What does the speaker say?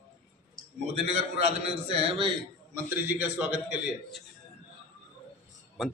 मोदीनगर मुरादनगर से हैं भाई, मंत्री जी के स्वागत के लिए।